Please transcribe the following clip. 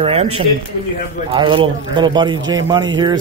Ranch, and our little buddy Jay Money here.